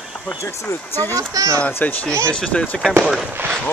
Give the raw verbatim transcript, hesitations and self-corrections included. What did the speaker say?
Projects to the T V? No, it's H D. It's just a, it's a camcorder.